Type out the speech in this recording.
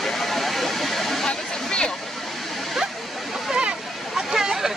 How does it feel? Okay.